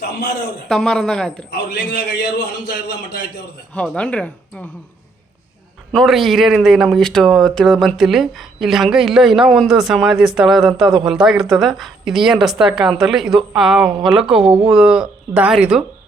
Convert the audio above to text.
ತಮ್ಮಾರವ್ರ. ತಮ್ಮಾರಂದಂಗೆ ಆಯ್ತು ರೀ. ಅವ್ರ ಲಿಂಗದಾಗ ಆಗ್ಯಾರು, ಹನುಮಸಾಗರದ ಮಠ ಐತೆ ಅವ್ರದ್ದು. ಹೌದನ್ರಿ? ಹಾಂ ಹಾಂ. ನೋಡ್ರಿ, ಈ ಹಿರಿಯರಿಂದ ನಮ್ಗೆ ಇಷ್ಟು ತಿಳಿದು ಬಂತಿಲ್ಲಿ. ಇಲ್ಲಿ ಹಂಗೆ ಇಲ್ಲ, ಇನ್ನೂ ಒಂದು ಸಮಾಧಿ ಸ್ಥಳ ಅದಂತ, ಅದು ಹೊಲ್ದಾಗಿರ್ತದೆ. ಇದು ಏನು ರಸ್ತೆ ಕಾಣ್ತಲ್ಲ, ಇದು ಆ ಹೊಲಕ್ಕೆ ಹೋಗುವುದು ದಾರಿ ಇದು.